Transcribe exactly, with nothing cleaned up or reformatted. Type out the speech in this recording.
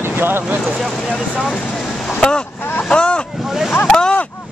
Ah ah ah.